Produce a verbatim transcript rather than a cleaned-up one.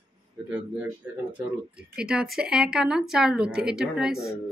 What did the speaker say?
এটা এক আনা চার রত্তি। এটা আছে এক আনা চার রত্তি। এটা প্রাইস?